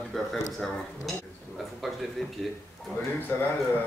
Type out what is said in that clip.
Petit peu après où ça rentre. Faut pas que je lève les pieds. Le volume, ça va le...